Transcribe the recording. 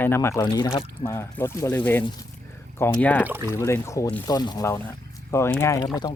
น้ำหมักเหล่านี้นะครับ มาลดบริเวณ กองหญ้าหรือบริเวณโคนต้นของเรานะก็ง่ายๆครับไม่ต้อง